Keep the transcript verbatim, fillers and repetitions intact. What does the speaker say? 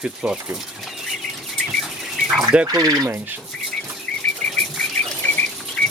відсотків. Деколи і менше.